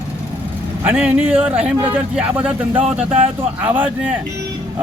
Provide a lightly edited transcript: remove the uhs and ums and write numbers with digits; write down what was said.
અને એની રહેમ નજરથી આ બધા ધંધાઓ થતા હોય તો આવા જ ને.